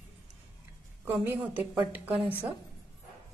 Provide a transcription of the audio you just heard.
कमी होते पटकन असं.